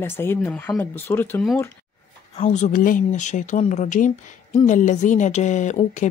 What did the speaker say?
سيدنا محمد بسورة النور. أعوذ بالله من الشيطان الرجيم. إن الذين جاءوك.